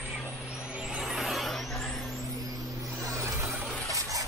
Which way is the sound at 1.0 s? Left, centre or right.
Centre.